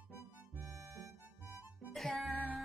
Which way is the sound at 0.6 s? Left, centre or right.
Right.